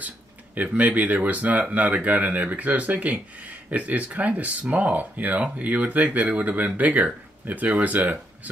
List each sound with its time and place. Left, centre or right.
0.6 s speech: right